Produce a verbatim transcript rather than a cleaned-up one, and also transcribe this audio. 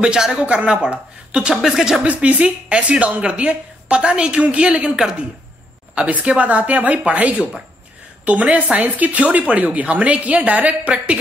बेचारे को करना पड़ा। तो छब्बीस के छब्बीस पीसी ऐसी डाउन कर दिए, पता नहीं क्यों किए लेकिन कर दिए। अब इसके बाद आते हैं भाई पढ़ाई के ऊपर। तुमने साइंस की थ्योरी पढ़ी होगी, हमने की है डायरेक्ट प्रैक्टिकल।